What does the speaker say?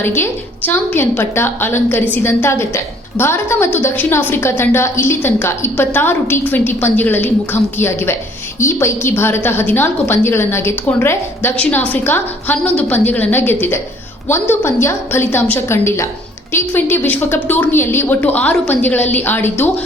ಬಾರಿಗೆ ಚಾಂಪಿಯನ್ ಪಟ್ಟ ಅಲಂಕರಿಸಿದಂತಾಗತ್ತೆ. ಭಾರತ ಮತ್ತು ದಕ್ಷಿಣ ಆಫ್ರಿಕಾ ತಂಡ ಇಲ್ಲಿ ತನಕ 26 ಟಿ20 ಪಂದ್ಯಗಳಲ್ಲಿ ಮುಖಾಮುಖಿಯಾಗಿವೆ. ಈ ಪೈಕಿ ಭಾರತ 14 ಪಂದ್ಯಗಳನ್ನ ಗೆದ್ಕೊಂಡ್ರೆ ದಕ್ಷಿಣ ಆಫ್ರಿಕಾ 11 ಪಂದ್ಯಗಳನ್ನ ಗೆದ್ದಿದೆ. ಒಂದು ಪಂದ್ಯ ಫಲಿತಾಂಶ ಕಂಡಿಲ್ಲ. ಟಿ20 ವಿಶ್ವಕಪ್ ಟೂರ್ನಿಯಲ್ಲಿ ಒಟ್ಟು 6 ಪಂದ್ಯಗಳಲ್ಲಿ ಆಡಿದ್ದು.